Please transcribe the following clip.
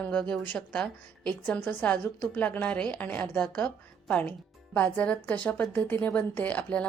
रंग घेऊ शकता. 1 चमचा साजूक तूप लागणार आहे आणि अर्धा कप पाणी. बाजारात कशा पद्धतीने बनते आपल्याला.